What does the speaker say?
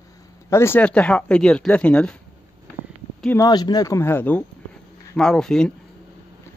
هذه السعر تاعها يدير 30,000. كيما جبنا لكم هذو معروفين.